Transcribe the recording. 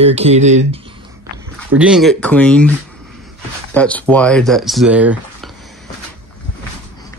Barricaded. We're getting it cleaned. That's why that's there.